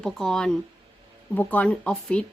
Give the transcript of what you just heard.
อุปกรณ์ออฟฟิศ